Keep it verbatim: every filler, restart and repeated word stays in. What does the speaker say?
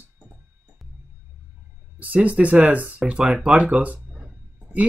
Since this has infinite particles,